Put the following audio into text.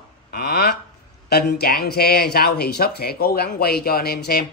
Đó. Tình trạng xe sao thì shop sẽ cố gắng quay cho anh em xem.